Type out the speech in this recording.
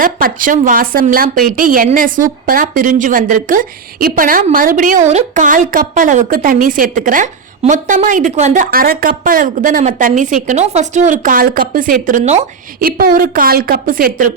பச்சம் வாசம்லாம் போயிட்டு எண்ணெய் சூப்பராக பிரிஞ்சு வந்திருக்கு. இப்போ நான் மறுபடியும் ஒரு 1/4 கப் அளவுக்கு தண்ணி சேர்த்துக்கிறேன். மொத்தமாக இதுக்கு வந்து 1/2 கப் அளவுக்கு தான் நம்ம தண்ணி சேர்க்கணும். ஃபர்ஸ்ட் ஒரு 1/4 கப்பு சேர்த்துருந்தோம், இப்போ ஒரு 1/4 கப்பு சேர்த்துருக்கோம்.